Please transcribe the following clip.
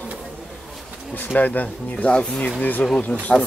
איז ליידער נישט אזוי גוט.